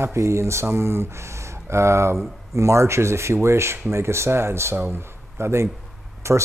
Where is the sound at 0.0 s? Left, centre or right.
Right.